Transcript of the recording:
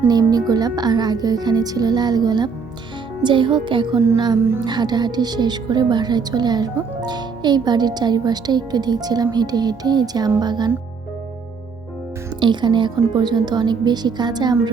মানে এমনি গোলাপ, আর আগে ওইখানে ছিল লাল গোলাপ। যাই হোক, এখন হাঁটাহাঁটি শেষ করে বাসায় চলে আসবো। এই বাড়ির চারিপাশটা একটু দেখছিলাম হেঁটে হেঁটে, এই যে আম বাগান, এখানে এখন পর্যন্ত অনেক বেশি কাঁচা আম।